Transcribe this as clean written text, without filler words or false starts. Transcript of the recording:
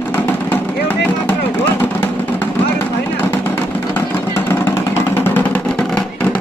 एउटै मात्र ढोल, अरू छैन।